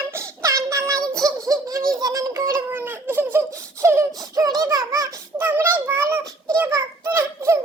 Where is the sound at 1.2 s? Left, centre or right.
Right.